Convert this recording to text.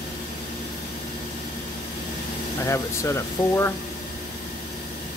I have it set at 4.